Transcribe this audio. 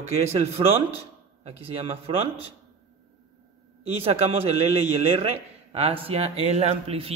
Que es el front, aquí se llama front, y sacamos el L y el R hacia el amplificador.